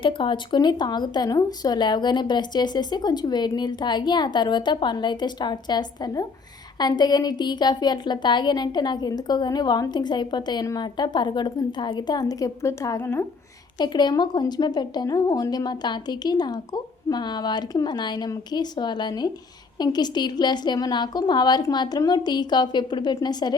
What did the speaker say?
అయితే కాచుకుని తాగుతాను. సో లేవగానే బ్రష్ చేసేసి కొంచెం వేడి నీళ్ళు తాగి ఆ తర్వాత పనులు అయితే స్టార్ట్ చేస్తాను. అంతేగాని టీ కాఫీ అట్లా తాగానంటే నాకు ఎందుకో కానీ వామిటింగ్స్ అయిపోతాయి అన్నమాట పరగడుపుని తాగితే, అందుకే ఎప్పుడూ తాగను. ఇక్కడేమో కొంచెమే పెట్టాను, ఓన్లీ మా తాతయ్యకి, నాకు, మా వారికి, మా నాయనమ్మకి. సో అలానే ఇంక స్టీల్ గ్లాసులు ఏమో నాకు, మా వారికి మాత్రము టీ కాఫీ ఎప్పుడు పెట్టినా సరే.